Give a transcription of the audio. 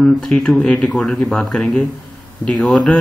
3 to 8 decoder की बात करेंगे। डिकोडर।